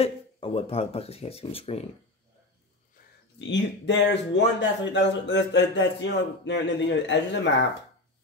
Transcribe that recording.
Oh, what probably because you can't see on the screen. There's one that's like that's you know near the edge of the map.